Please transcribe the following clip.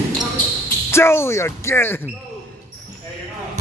Joey again!